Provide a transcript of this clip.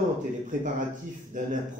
Et les préparatifs d'un